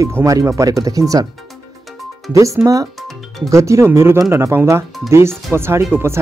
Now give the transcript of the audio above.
भौमारीमा परेको देखिन्छन्। देशमा गतिलो मेरुदण्ड नपाउँदा देश पछाडिको पछाडि।